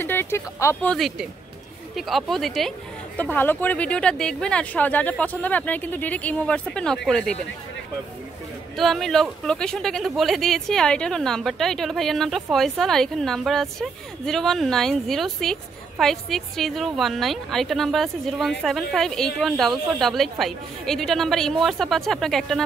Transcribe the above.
সেন্টারের ঠিক অপোজিটে। তো ভালো করে ভিডিওটা দেখবেন, আর যা যা পছন্দ হবে আপনারা কিন্তু ডিরেক্ট ইমো হোয়াটসঅ্যাপে নক করে দেবেন। তো আমি লোকেশনটা কিন্তু বলে দিয়েছি। আর এটা হলো নাম্বারটা, এটা হলো ভাইয়ার নামটা ফয়সাল, আর এখানে নাম্বার আছে 01906563019, আরেকটা নাম্বার আছে 01758144885। এই দুইটা নাম্বার ইমো হোয়াটসঅ্যাপ আছে, আপনাকে একটা।